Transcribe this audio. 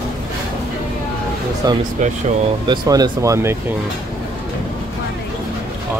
There's some special. This one is the one making.